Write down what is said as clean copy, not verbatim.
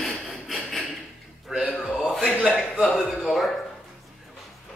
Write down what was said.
Red raw, I think like that is the colour.